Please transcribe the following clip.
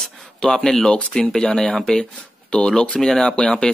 तो आपने lock screen पे जाना है यहाँ पे। तो लॉक स्क्रीन पे जाना है आपको यहाँ पे।